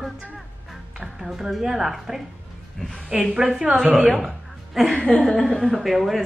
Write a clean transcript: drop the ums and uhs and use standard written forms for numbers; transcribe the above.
Hasta otro día a las 3. El próximo vídeo. Pero bueno.